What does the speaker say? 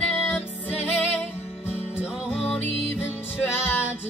Them say, don't even try.